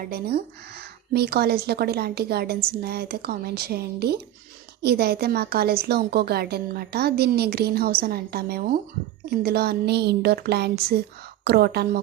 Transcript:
Garden. మీ కాలేజ్లో కూడా ఇలాంటి గార్డెన్స్ ఉన్నాయో అయితే కామెంట్ చేయండి. ఇదైతే మా కాలేజ్లో ఇంకో గార్డెన్ అనమాట. దీన్ని గ్రీన్ హౌస్ అని అంటాం మేము. ఇందులో అన్ని indoor plants, croton.